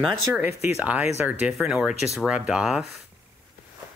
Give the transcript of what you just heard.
Not sure if these eyes are different or it just rubbed off.